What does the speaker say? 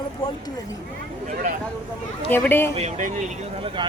എവിടെ?